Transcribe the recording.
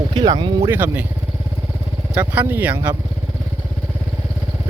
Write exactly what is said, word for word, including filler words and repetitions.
กที่หลังงูด้วยครับนี่ จักพันธุ์อีหยังครับ